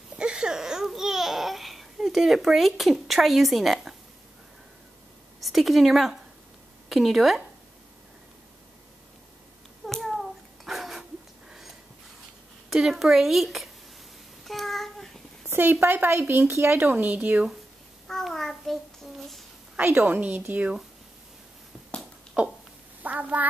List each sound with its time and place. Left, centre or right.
0.2 s babbling: centre
5.4 s speech: centre
9.8 s hands: centre
12.6 s speech: centre
14.4 s child singing: centre
15.5 s a woman's voice: right
18.0 s child singing: centre
19.8 s a woman's voice: right
23.0 s a woman's voice: right